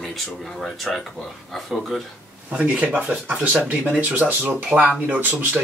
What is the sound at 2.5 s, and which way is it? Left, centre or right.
Speech, right.